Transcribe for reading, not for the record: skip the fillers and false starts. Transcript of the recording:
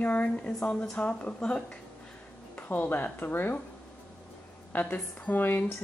Yarn is on the top of the hook. Pull that through. At this point,